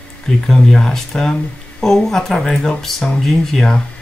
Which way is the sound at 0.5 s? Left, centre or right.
Centre.